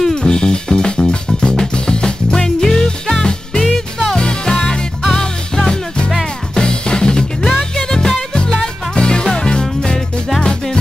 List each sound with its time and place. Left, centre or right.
0.1 s music: centre